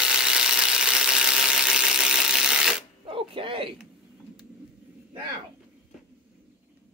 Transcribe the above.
Okay. Now,